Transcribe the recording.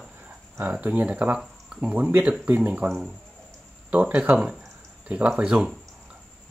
Tuy nhiên là các bác muốn biết được pin mình còn tốt hay không ấy, thì các bác phải dùng.